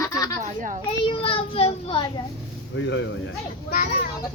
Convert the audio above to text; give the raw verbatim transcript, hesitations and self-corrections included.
বাজাও। এইভাবে বাজায়। ওইভাবে বাজায়।